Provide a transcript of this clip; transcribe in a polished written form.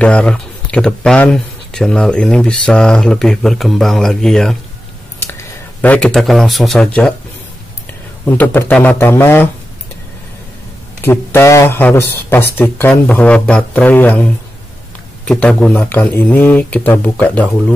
Agar ke depan channel ini bisa lebih berkembang lagi ya. Baik, kita akan langsung saja. Untuk pertama-tama kita harus pastikan bahwa baterai yang kita gunakan ini kita buka dahulu.